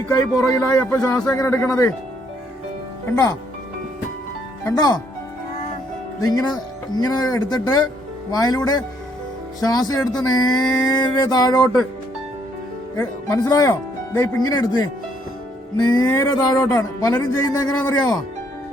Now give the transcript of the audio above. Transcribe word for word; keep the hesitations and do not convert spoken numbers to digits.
കൈ പുറകിലായി. അപ്പൊ ശ്വാസം എങ്ങനെ എടുക്കണത് കണ്ടോ? കണ്ടോ? ഇതിങ്ങനെ ഇങ്ങനെ എടുത്തിട്ട് വായിലൂടെ ശ്വാസം എടുത്ത് നേരെ താഴോട്ട്. എ, മനസ്സിലായോ? ദേ ഇപ്പൊ ഇങ്ങനെ എടുത്തേ, നേരെ താഴോട്ടാണ്. പലരും ചെയ്യുന്ന എങ്ങനെയാണെന്നറിയാവോ?